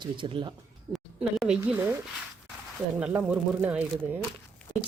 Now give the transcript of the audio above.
வச்சிடலாம். நல்லா வெயில் நல்லா மொறுமொறுன்னு ஆயிடுது.